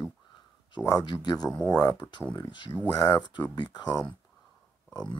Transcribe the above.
So how'd you give her more opportunities? You have to become a